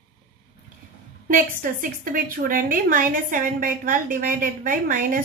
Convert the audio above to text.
Next sixth bit చూడండి. -7/12 divided by minus.